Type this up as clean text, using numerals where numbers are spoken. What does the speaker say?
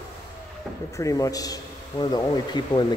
They're pretty much one of the only people in the